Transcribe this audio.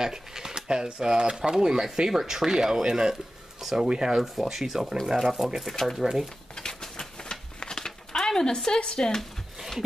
Has probably my favorite trio in it. So we have, while she's opening that up, I'll get the cards ready. I'm an assistant.